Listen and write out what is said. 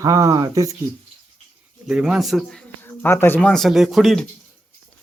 हां, तेच की. लय माणसं, आताची माणसं लय खुडील.